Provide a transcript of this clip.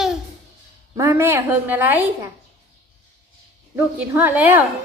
มาแม่ เฮิงอะไรจ้ะ ลูกคิดฮอดแล้ว